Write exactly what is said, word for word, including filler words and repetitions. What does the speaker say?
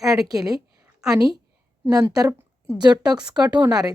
Add केले आणि नंतर जो टक्स कट होणार आहे.